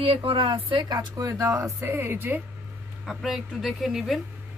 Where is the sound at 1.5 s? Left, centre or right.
Right.